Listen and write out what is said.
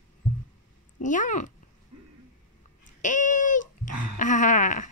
4。えい。ああ。